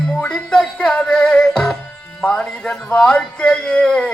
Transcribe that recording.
முடிந்த கதை மனிதன் வாழ்க்கையே.